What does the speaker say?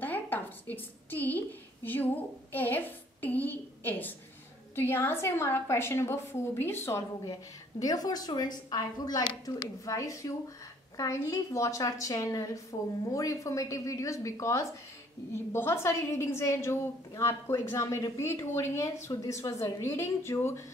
है Tufts, it's TUFTS। तो यहाँ से हमारा क्वेश्चन नंबर 4 भी सॉल्व हो गया है। Therefore students, I would like to advise you kindly watch our channel for more informative videos, because बहुत सारी रीडिंग्स हैं जो आपको एग्जाम में रिपीट हो रही हैं। So this was a reading जो